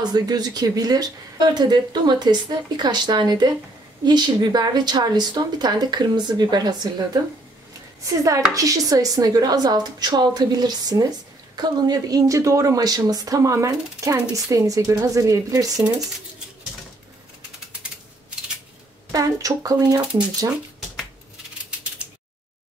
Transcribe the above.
Fazla gözükebilir. 4 adet domatesle birkaç tane de yeşil biber ve charleston, bir tane de kırmızı biber hazırladım. Sizler de kişi sayısına göre azaltıp çoğaltabilirsiniz. Kalın ya da ince doğrama aşaması tamamen kendi isteğinize göre hazırlayabilirsiniz. Ben çok kalın yapmayacağım.